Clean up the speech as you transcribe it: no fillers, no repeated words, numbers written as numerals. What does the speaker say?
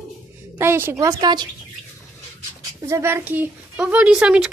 Daje się głaskać. Zeberki. Powoli samiczka.